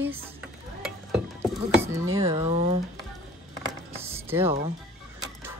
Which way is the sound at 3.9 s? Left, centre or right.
Centre.